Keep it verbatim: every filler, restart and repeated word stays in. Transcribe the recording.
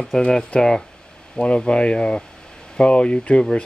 Something that uh, one of my uh, fellow YouTubers.